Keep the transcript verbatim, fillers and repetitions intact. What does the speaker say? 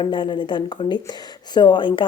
ఉండాలనేది అనుకోండి. సో ఇంకా.